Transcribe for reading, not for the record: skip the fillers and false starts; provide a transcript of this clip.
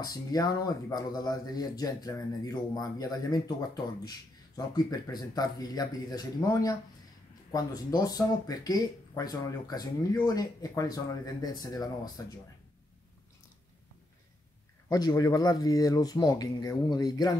Massimiliano e vi parlo dall'Atelier Gentleman di Roma, via Tagliamento 14. Sono qui per presentarvi gli abiti da cerimonia, quando si indossano, perché, quali sono le occasioni migliori e quali sono le tendenze della nuova stagione. Oggi voglio parlarvi dello smoking, uno dei grandi